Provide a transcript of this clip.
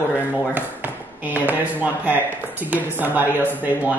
Ordering more. And there's one pack to give to somebody else if they want.